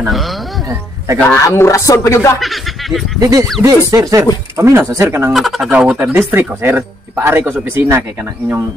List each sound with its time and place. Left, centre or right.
0.1 s speech: centre
0.7 s speech: right
1.3 s speech: left
2.4 s speech: centre
3.2 s speech: right
5.3 s speech: centre
5.7 s speech: centre